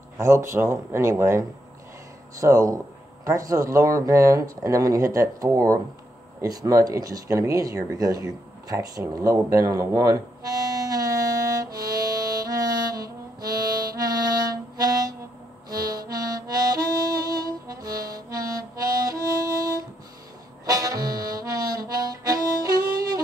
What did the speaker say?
I hope so. Anyway, so practice those lower bends, and then when you hit that 4, it's just going to be easier because you're practicing the lower bend on the 1.